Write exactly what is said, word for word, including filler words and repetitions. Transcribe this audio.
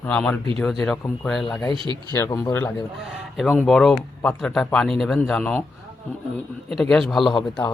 আমার ভিডিও যেরকম করে লাগাই ঠিক সেরকম করে লাগাবেন এবং বড় পাত্রটা পানি নেবেন যেন এটা গ্যাস ভালো হবে তাহলে।